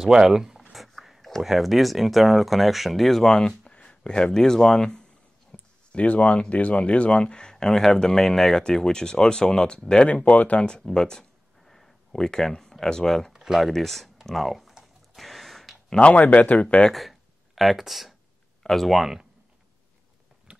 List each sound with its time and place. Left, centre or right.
0.0 s speech: centre
0.7 s a sound: centre
1.4 s speech: centre
3.3 s speech: left
5.5 s a sound: left
6.5 s speech: left
10.3 s speech: left
10.8 s speech: centre
11.6 s typing: centre
13.3 s speech: centre
15.1 s gasp: centre
16.0 s speech: left
16.9 s speech: centre